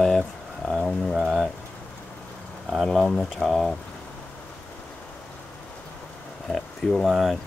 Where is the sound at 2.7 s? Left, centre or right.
Centre.